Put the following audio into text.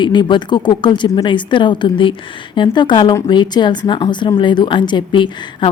నీ బతుకు కుక్కలు చింపిన ఇస్తరవుతుంది, ఎంతో కాలం వెయిట్ చేయాల్సిన అవసరం లేదు అని చెప్పి.